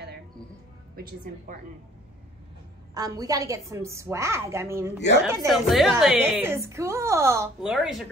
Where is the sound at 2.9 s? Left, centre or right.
Centre.